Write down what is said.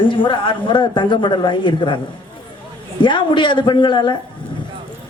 5 முறை 6 முறை தங்க மெடல் வாங்கி இருக்கிறாங்க. ஏன் முடியாது பெண்களால்?